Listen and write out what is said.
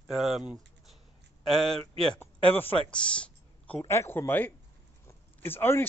Yeah, Everflex, called Aquamate. It's only